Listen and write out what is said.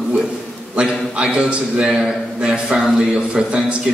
Like I go to their family for Thanksgiving.